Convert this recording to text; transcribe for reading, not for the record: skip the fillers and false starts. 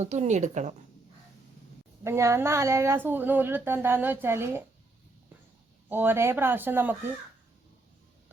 തുന്നിയെടുക്കണം. അപ്പം ഞാൻ നാലേഴ നൂലെടുത്ത എന്താന്ന് വെച്ചാൽ ഓരോ പ്രാവശ്യം നമുക്ക്.